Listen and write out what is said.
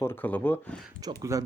Kalıbı. Çok güzel.